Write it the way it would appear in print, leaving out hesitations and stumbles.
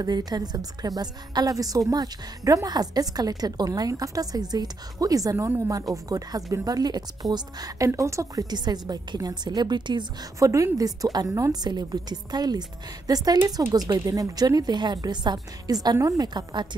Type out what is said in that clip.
The returning subscribers, I love you so much. Drama has escalated online after Size 8, who is a known woman of God, has been badly exposed and also criticized by Kenyan celebrities for doing this to a non-celebrity stylist. The stylist, who goes by the name Johnny the Hairdresser, is a known makeup artist.